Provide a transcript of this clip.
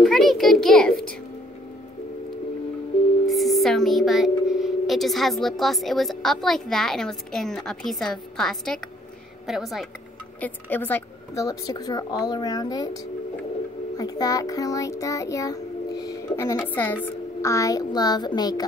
Pretty good gift. This is so me, but it just has lip gloss. It was up like that, and it was in a piece of plastic, but it was like, it was like the lipsticks were all around it. Like that, kind of like that, yeah. And then it says, I love makeup.